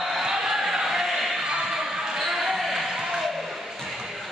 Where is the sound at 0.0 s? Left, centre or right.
Centre.